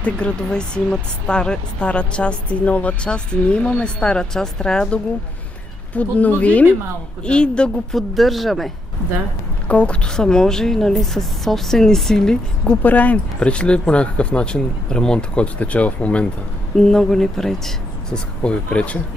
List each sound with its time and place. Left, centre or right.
0.0 s speech: centre
5.9 s speech: left
7.9 s speech: centre
9.7 s speech: centre
12.8 s speech: left
16.7 s speech: centre